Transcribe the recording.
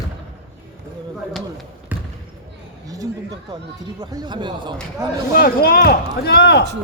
왜냐면 공을 이중 동작도 아니고 드리블 하려고 하면서. 좋아, 좋아. 가자.